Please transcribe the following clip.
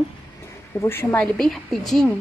Eu vou chamar ele bem rapidinho.